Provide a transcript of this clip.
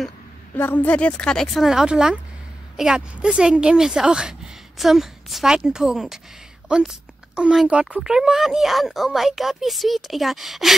Warum fährt jetzt gerade extra ein Auto lang? Egal. Deswegen gehen wir jetzt auch zum zweiten Punkt. Und, oh mein Gott, guckt euch mal Honey an. Oh mein Gott, wie sweet. Egal.